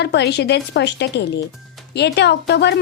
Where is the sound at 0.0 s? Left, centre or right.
Left.